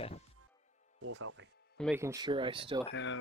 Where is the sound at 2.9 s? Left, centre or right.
Left.